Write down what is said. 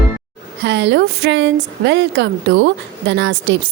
Hello friends, welcome to Dhana's Tips.